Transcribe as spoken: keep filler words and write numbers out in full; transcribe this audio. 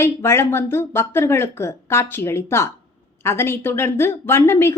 வலம் வந்து பக்தர்களுக்கு காட்சியளித்தார். அதனைத் தொடர்ந்து வண்ணமிகு.